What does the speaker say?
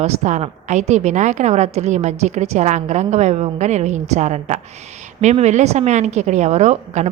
దేవస్థానం. అయితే వినాయక నవరాత్రులు ఈ మధ్య ఇక్కడ చాలా అంగరంగ వైభవంగా నిర్వహించారంట. మేము వెళ్ళే సమయానికి ఇక్కడ ఎవరో.